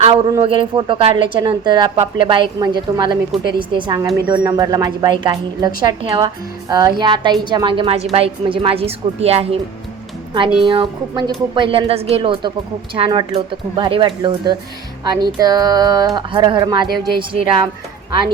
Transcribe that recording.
आवरून वगैरे फोटो काढल्याच्या नंतर आपापल्या बाईक, म्हणजे तुम्हाला मी कुठे दिसते सांगा. मी 2 नंबरला माझी बाईक आहे, लक्षात ठेवा. ह्या ताईच्या मागे माझी बाईक म्हणजे माझी स्कूटी आहे. आणि खूप म्हणजे खूप पहिल्यांदाच गेलो होतो, पण खूप छान वाटलं होतं, खूप भारी वाटलं होतं. आणि इथं हर हर महादेव, जय श्रीराम. आणि.